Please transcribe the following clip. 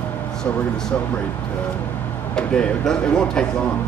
So we're going to celebrate today. It won't take long.